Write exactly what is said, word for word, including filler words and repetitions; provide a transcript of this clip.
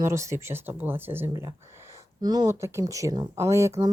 Розсипчаста була ця земля. Ну, от таким чином. Але, як на